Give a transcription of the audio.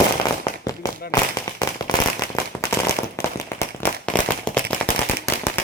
ఇదిగోండి రండి.